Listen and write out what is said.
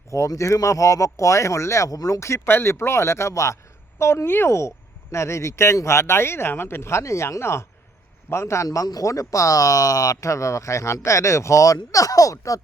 ผมจะหื้อมาผ่อมากอยหนแล้ว ผมลงคลิปไปเรียบร้อยแล้วครับว่า ต้นงิ้วนะ ตี้แก่งผาไดนะ มันเป๋นพันธุ์อะหยังเนาะ บางท่านบางคนเนี่ย ปาด ถ้าใค่หันแต๊เด้อ ผ่อเด้า